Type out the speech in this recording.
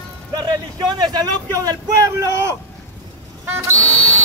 La religión es el opio del pueblo.